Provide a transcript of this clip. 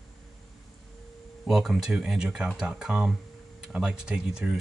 Welcome to angiocalc.com. I'd like to take you through